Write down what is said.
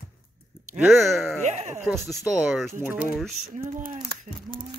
Yeah. Across the stars, more doors. In the life and more.